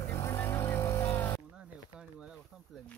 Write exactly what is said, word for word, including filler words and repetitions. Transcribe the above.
اونا نه یو کاڼي والا به هم پلن.